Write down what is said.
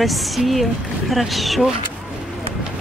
Красиво, как хорошо.